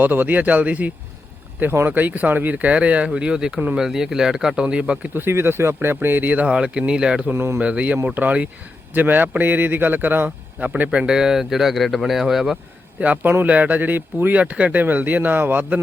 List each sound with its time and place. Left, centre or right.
0.0 s speech: right
5.1 s a man's voice: right
6.5 s speech: centre
7.3 s speech: right
7.6 s a man's voice: right
10.2 s speech: right; by 12.5 s centre
13.0 s speech: right